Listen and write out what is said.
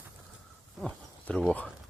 Ну, тривог.